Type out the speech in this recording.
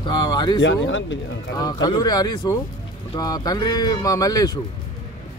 హరీసు, కల్లూరి హరీసు, తండ్రి మా మల్లేషు.